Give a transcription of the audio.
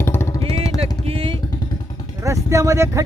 की नक्की रस्त्यामध्ये.